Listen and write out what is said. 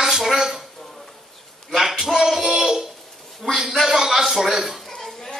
Forever. Your trouble will never last forever.